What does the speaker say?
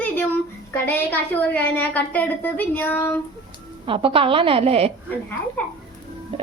തിന്നും, കടയെ കാശ് കൊടുക്കാനാ കട്ടെടുത്ത് തിന്നും. അപ്പൊ കള്ളനല്ലേ? അല്ല.